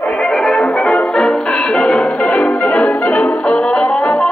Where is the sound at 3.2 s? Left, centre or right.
Left.